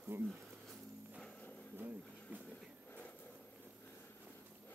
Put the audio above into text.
Veliki špitek.